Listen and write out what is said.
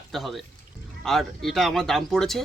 হবে। আর এটা আমার দাম পড়েছে।